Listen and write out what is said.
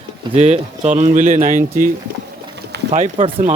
যে চলনবিলে 95%